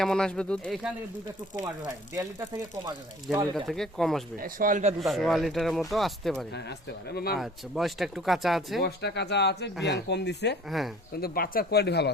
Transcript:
কেমন আসবে দুধ? এইখান থেকে দুধ একটু কম আসবে ভাই, 1.5 লিটার থেকে কম আসবে ভাই। 1.5 লিটার থেকে কম আসবে। 1.25 লিটার দুধ আসবে। 1.25 লিটারের মতো আসতে পারে। হ্যাঁ, আসতে পারে। আচ্ছা, বয়সটা একটু কাঁচা আছে। বয়সটা কাঁচা আছে, বিয়ান কম দিছে। হ্যাঁ, কিন্তু বাচ্চার কোয়ালিটি ভালো।